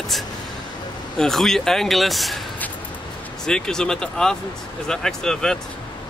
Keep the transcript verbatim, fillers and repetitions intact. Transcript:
Een goede angle is. Zeker zo met de avond is dat extra vet.